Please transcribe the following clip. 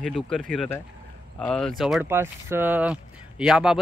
हे डुक्कर फिरत आहे. जवळपास याबाबत.